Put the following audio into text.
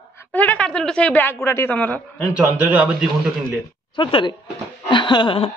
ସେଇଟା କାଟିଦେଲୁ ସେଇ ବ୍ୟାଗ୍ ଗୁଡ଼ା ଟିକେ ତମର। ଚନ୍ଦ୍ରରେ ବାବା 2 ଘଣ୍ଟା କିଣିଲେ। ସତରେ।